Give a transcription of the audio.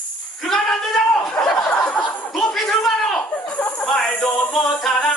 그거 하면 안 된다고! 높이 들고 하라고! 말도 못하나.